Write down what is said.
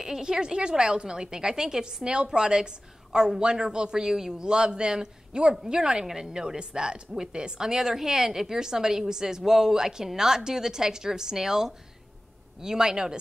Here's what I ultimately think. I think if snail products are wonderful for you, you love them, you're not even going to notice that with this. On the other hand, if you're somebody who says, whoa, I cannot do the texture of snail, you might notice.